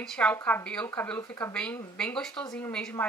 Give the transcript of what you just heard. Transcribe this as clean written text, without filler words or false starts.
Pentear o cabelo fica bem, bem gostosinho mesmo.